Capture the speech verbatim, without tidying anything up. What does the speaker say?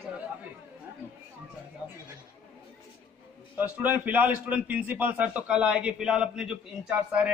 तो स्टूडेंट फिलहाल student principal sir तो कल आएगी, फिलहाल अपने जो in charge sir है।